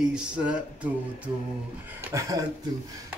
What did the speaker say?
To.